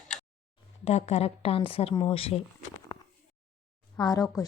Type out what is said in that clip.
The correct answer Moshe. ఆరో.